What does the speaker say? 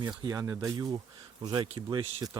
Я не даю, вже які ближче.